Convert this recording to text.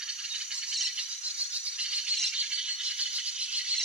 (no speech)